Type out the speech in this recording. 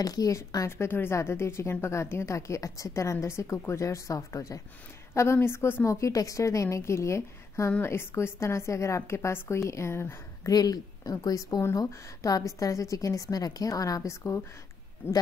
हल्की आंच पर थोड़ी ज़्यादा देर चिकन पकाती हूँ ताकि अच्छी तरह अंदर से कुक हो जाए और सॉफ्ट हो जाए। अब हम इसको स्मोकी टेक्सचर देने के लिए हम इसको इस तरह से, अगर आपके पास कोई ग्रिल कोई स्पून हो तो आप इस तरह से चिकन इसमें रखें और आप इसको।